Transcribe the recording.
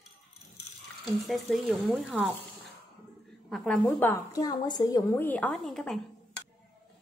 Mình sẽ sử dụng muối hột hoặc là muối bọt chứ không có sử dụng muối iốt nha các bạn.